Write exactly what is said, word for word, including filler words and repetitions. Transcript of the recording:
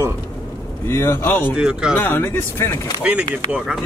Park. Yeah. Oh, still no, nigga, it's Finnegan Park. Finnegan Park. I